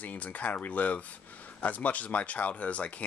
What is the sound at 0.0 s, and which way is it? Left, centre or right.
Speech, left.